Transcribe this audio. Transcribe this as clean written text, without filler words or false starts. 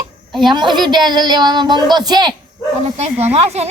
એમાં શું ટેન્શન લેવાનો, બંકો છે. એટલે કઈ ભમાશે.